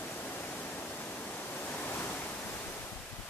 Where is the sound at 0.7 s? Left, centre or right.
Left.